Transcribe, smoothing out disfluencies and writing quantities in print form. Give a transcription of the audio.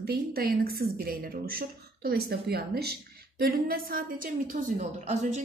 Değil, dayanıksız bireyler oluşur. Dolayısıyla bu yanlış. Bölünme sadece mitoz ile olur. Az önce